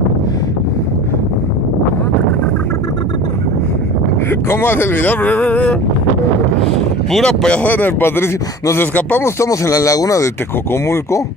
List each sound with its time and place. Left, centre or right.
4.3 s speech: left
7.1 s speech: centre
7.6 s speech: left
9.2 s speech: left
10.7 s speech: left